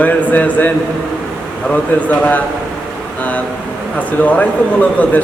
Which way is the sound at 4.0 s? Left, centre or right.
Centre.